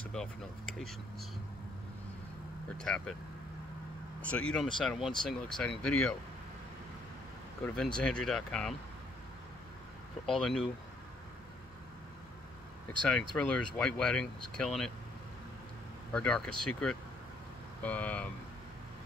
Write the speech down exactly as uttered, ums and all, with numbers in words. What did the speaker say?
The bell for notifications, or tap it so you don't miss out on one single exciting video. Go to vin zandri dot com for all the new exciting thrillers. White Wedding is killing it. Our Darkest Secret. Um,